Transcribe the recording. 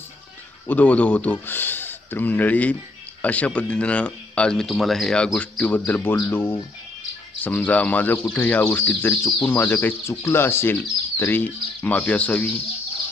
उदो उदो होतो. तर मंडळी, अशा पद्धतीनं आज मी तुम्हाला ह्या गोष्टीबद्दल बोललो. समजा माझं कुठं ह्या गोष्टीत जरी चुकून माझं काही चुकलं असेल तरी माफी असावी.